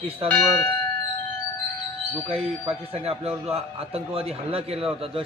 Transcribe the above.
पाकिस्तानवर जो काही पाकिस्तानने आपल्यावर जो आतंकवादी हल्ला केला होता.